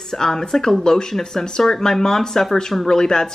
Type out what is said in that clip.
It's like a lotion of some sort. My mom suffers from really bad